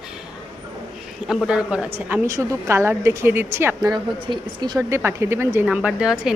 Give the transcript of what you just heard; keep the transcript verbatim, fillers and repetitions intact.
Embroidery করা আছে। আমি শুধু কালার দেখিয়ে দিচ্ছি, আপনারা হচ্ছে স্ক্রিনশট দিয়ে পাঠিয়ে দেবেন, যে নাম্বার দেওয়া আছে।